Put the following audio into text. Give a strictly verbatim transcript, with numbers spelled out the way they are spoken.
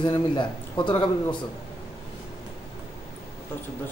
দুজনে মিলা কত টাকা বিক্রি করছো? কত? চোদ্দশো।